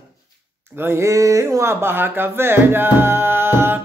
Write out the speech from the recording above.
Ganhei uma barraca velha.